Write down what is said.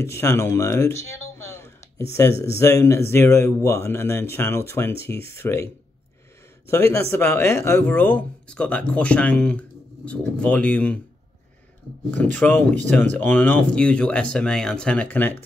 Channel mode. It says zone 01 and then channel 23. So I think that's about it overall. It's got that Quansheng sort of volume control, which turns it on and off. Usual SMA antenna connector.